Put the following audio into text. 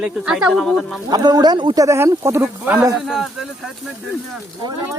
আপনারা উঠেন, উঠে দেখেন কতটুকু আমরা।